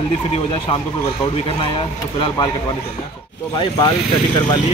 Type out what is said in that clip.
जल्दी फ्री हो जाए, शाम को फिर वर्कआउट भी करना है यार। तो फिलहाल बाल कटवाने चल रहे हैं। तो भाई बाल कटिंग करवा लिए।